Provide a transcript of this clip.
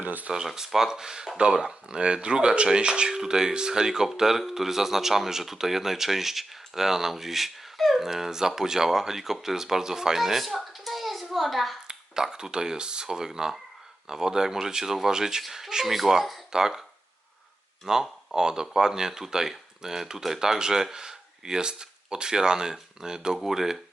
Jeden strażak spadł. Dobra, druga część, tutaj jest helikopter, który zaznaczamy, że tutaj jedna część Lena nam gdzieś zapodziała. Helikopter jest bardzo fajny. Tutaj jest woda. Tak, tutaj jest schowek na wodę, jak możecie zauważyć. Śmigła, tak. No, o, dokładnie, tutaj także jest otwierany do góry.